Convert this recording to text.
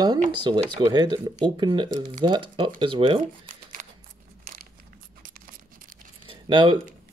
So let's go ahead and open that up as well. Now,